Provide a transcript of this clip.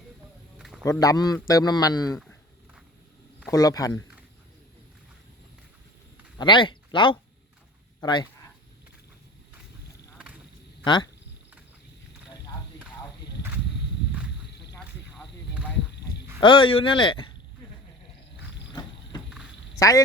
รถดำเติมน้ำมันคนละพัน อะไร เรา อะไร ฮะ เออ อยู่นั่นแหละ สายเอง